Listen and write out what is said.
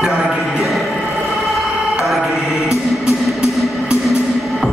Gotta get. Gotta get.